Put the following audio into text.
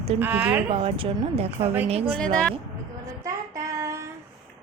নতুন ভিডিও পাওয়ার জন্য। দেখা হবে নেক্সট ব্লগে। টাটা।